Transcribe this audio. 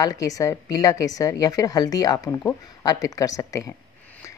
केसर, पीला केसर या फिर हल्दी आप उनको अर्पित कर सकते हैं।